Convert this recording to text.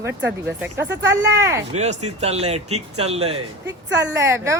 शेवटचा दिवस आहे. कसं चाललंय? व्यवस्थित चाललंय, ठीक चाललंय. ठीक चाललंय.